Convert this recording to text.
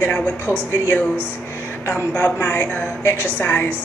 That I would post videos about my exercise.